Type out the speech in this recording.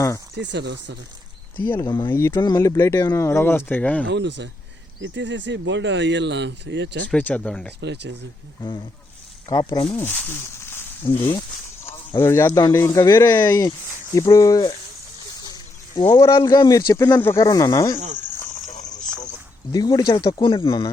తీసారు, వస్తారు. తీయాలిగమ్మా, వీటిలో మళ్ళీ బ్లైట్ ఏమైనా రోగాలు వస్తాయిగా. అవును సార్, ఇది తీసేసి బోల్డ్ ఇయ్యాల ఇయ్యచ్చా? స్ప్రే చేద్దామండి. స్ప్రే చేసి. కాపురము ఉంది, అదొకటి చేద్దామండి. ఇంకా వేరే ఇప్పుడు ఓవరాల్గా మీరు చెప్పిన దాని ప్రకారం నాన్న దిగుబడి చాలా తక్కువ ఉన్నట్టు నాన్న.